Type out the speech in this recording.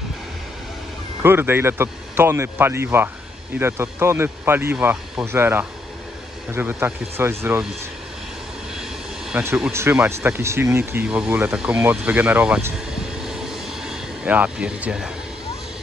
Kurde, ile to tony paliwa. Ile to tony paliwa pożera, żeby takie coś zrobić. Znaczy utrzymać takie silniki i w ogóle taką moc wygenerować. Ja pierdzielę.